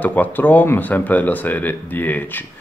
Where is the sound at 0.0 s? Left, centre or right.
Left.